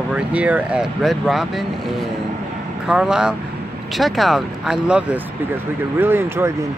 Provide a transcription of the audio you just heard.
We're here at Red Robin in Carlisle. Check out, I love this because we can really enjoy the